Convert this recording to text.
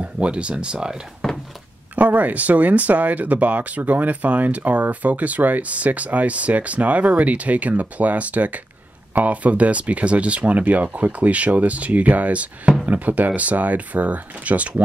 What is inside. All right, so inside the box, we're going to find our Focusrite 6i6. Now, I've already taken the plastic off of this because I just want to be able to quickly show this to you guys. I'm going to put that aside for just